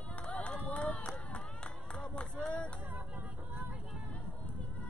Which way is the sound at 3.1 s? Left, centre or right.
Right.